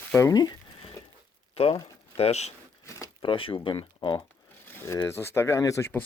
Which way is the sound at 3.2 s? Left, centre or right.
Left.